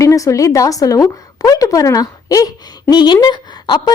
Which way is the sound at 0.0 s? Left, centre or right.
Left.